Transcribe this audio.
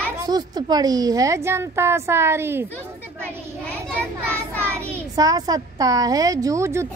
सुस्त पड़ी है जनता सारी। सुस्त पड़ी है जनता सारी। सा सत्ता है जू।